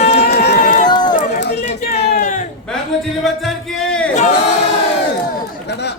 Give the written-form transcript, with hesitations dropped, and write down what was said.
Mango chilli മച്ചാൻക്ക്.